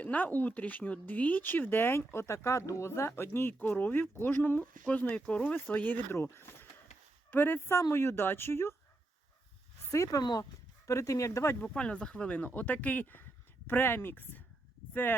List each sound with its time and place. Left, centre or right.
0.0 s speech: left
2.1 s speech: left
4.6 s a woman's voice: centre; by 8.7 s left
9.9 s speech: left
10.8 s speech: left
11.6 s speech: centre; by 14.4 s left